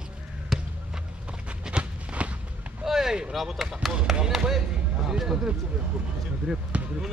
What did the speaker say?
Aia e. Bravo, tata, acolo. Bine, băieții. Pe drept, pe drept.